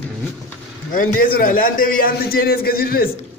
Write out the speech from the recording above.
Andee sura laante biyyaan ticheenes kasirres.